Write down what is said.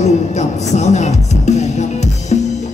ลุงกับสาวนาสาวแฟนครับ